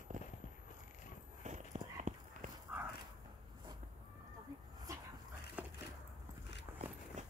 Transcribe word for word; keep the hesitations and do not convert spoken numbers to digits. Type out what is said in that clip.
Gotowy?